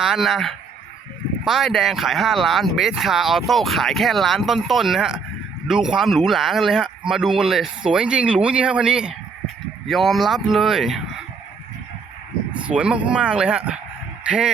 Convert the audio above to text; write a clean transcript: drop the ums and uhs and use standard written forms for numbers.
านนะ ป้ายแดงขาย 5 ล้านเบสคาร์ออโต้ขายแค่ล้านต้นๆนะฮะ ดูความหรูหรากันเลยฮะ มาดูกันเลย สวยจริงหรูจริงครับคันนี้ ยอมรับเลย สวยมากๆเลยฮะ เท่